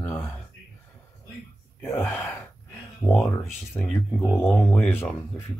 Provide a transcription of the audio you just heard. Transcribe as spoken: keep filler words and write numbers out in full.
Uh, yeah, water is the thing. You can go a long ways on if you.